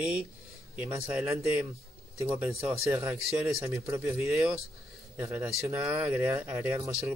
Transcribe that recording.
Y más adelante tengo pensado hacer reacciones a mis propios videos en relación a agregar mayor.